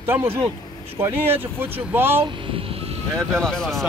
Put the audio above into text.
Tamo junto. Escolinha de Futebol Revelação.